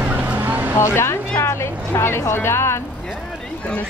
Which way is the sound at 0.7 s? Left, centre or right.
Left.